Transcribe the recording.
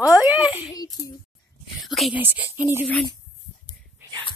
Okay. Hate you. Okay, guys, I need to run.